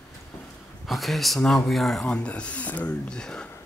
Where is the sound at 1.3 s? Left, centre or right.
Centre.